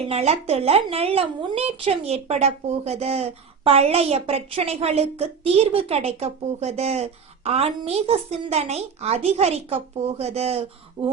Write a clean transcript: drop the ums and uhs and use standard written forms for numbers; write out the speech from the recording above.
நலத்துல நல்ல முன்னேற்றம் ஏற்பட போகுது. பழைய பிரச்சனைகளுக்கு தீர்வு கிடைக்க போகுது. ஆன்மீக சிந்தனை அதிகரிக்க போகுது.